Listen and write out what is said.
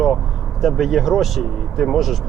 в тебе є гроші і ти можеш.